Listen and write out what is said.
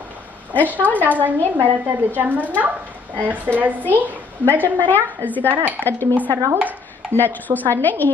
እሺ፣ አሁን ላዛኛዬን መደርደር ልጀምር ነው። ስለዚህ መጀመሪያ እዚህ ጋር ቅድም የሰራሁት ነጭ ሶስ አለኝ። ይሄ